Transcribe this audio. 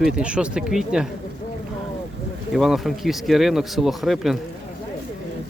Квітень, 6 квітня, Івано-Франківський ринок, село Хриплін.